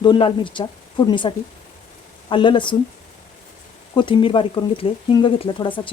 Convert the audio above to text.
2 लाल मिरच्या फोडणीसाठी, आलं लसूण, कोथिंबीर बारीक करून घेतले, हिंग घेतलं थोडासा.